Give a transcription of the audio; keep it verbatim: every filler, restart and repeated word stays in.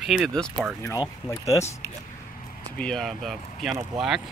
Painted this part, you know, like this, to be uh, the piano black.